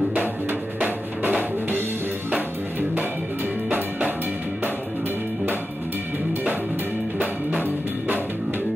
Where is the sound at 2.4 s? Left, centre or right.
Right.